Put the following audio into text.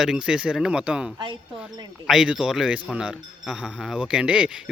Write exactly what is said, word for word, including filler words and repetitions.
Rings వేసారండి మొత్తం? ఐదు తోరలండి. ఐదు తోరలు వేసుకున్నారు. ఆహాహా, ఓకే అండి.